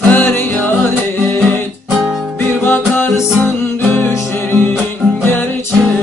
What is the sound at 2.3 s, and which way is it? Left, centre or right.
Music, left.